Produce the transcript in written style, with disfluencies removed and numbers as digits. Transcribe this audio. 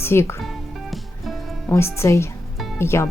Сік ось цей.